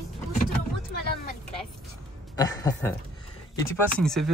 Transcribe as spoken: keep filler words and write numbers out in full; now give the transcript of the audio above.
Construiu muito melhor no Minecraft. E tipo assim, você vê.